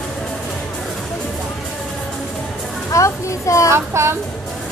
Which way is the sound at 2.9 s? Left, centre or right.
Left.